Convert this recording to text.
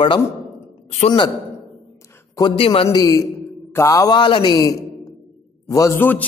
సున్నత్. కొద్దిమంది కావాలని వజూ.